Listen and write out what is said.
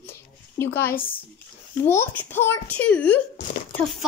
You guys watch part 2 to find.